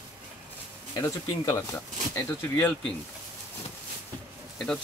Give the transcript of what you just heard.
এটা হচ্ছে পিঙ্ক কালারটা, এটা হচ্ছে রিয়েল পিঙ্ক, এটা হচ্ছে।